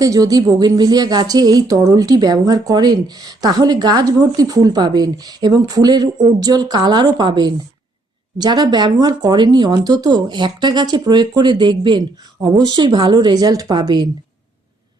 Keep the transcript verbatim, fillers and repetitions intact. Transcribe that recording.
যদি বোগেনভেলিয়া গাছে এই তরলটি ব্যবহার করেন, তাহলে গাছ ভর্তি ফুল পাবেন এবং ফুলের উজ্জ্বল কালারও পাবেন। যারা ব্যবহার করেনি, অন্তত একটা গাছে প্রয়োগ করে দেখবেন, অবশ্যই ভালো রেজাল্ট পাবেন।